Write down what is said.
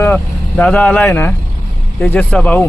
दादा आलाय ना, तेजसचा भाऊ.